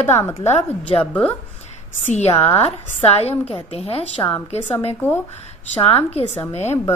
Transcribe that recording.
यदा मतलब जब, सियार, सायं कहते हैं शाम के समय को, शाम के समय।